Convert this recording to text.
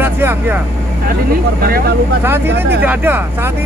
Siang ya. Saat ini tidak ada. Saat ini.